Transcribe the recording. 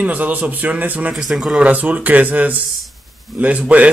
Nos da dos opciones, una que está en color azul, que esa es